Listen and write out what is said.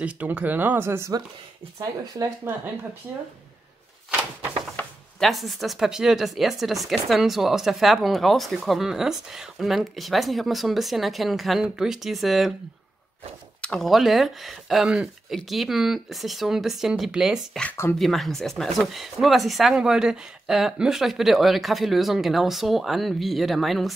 Dunkel, ne? Also es wird, ich zeige euch vielleicht mal ein Papier. Das ist das Papier, das erste, das gestern so aus der Färbung rausgekommen ist. Und man, ich weiß nicht, ob man es so ein bisschen erkennen kann, durch diese Rolle geben sich so ein bisschen die Bläschen. Ach komm, wir machen es erstmal. Also nur was ich sagen wollte, mischt euch bitte eure Kaffeelösung genau so an, wie ihr der Meinung